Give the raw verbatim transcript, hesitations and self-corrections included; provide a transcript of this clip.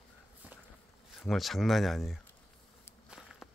정말 장난이 아니에요.